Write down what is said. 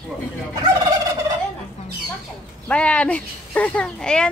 Vaya, ayan.